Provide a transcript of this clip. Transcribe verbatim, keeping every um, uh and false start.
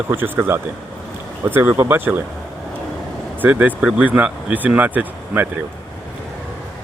Хочу сказати. Оце ви побачили? Це десь приблизно вісімнадцять метрів.